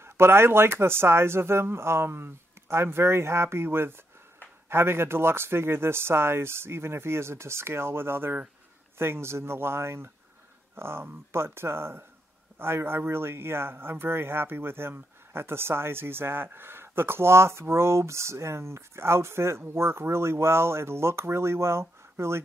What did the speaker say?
But I like the size of him. I'm very happy with having a deluxe figure this size, even if he isn't to scale with other things in the line. I really, yeah, I'm very happy with him at the size he's at. The cloth robes and outfit work really well and look really well, really.